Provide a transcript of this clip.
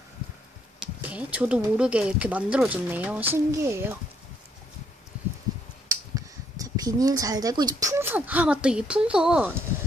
이렇게 저도 모르게 이렇게 만들어졌네요. 신기해요. 자, 비닐 잘 되고 이제 풍선. 아, 맞다. 이게 풍선.